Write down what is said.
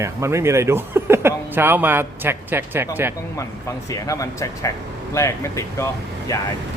มันไม่มีอะไรดู ต้อง เช้ามาแฉกแฉกแฉกแฉก ต้องหมั่นฟังเสียงถ้ามันแฉกแฉกแรกไม่ติดก็อย่า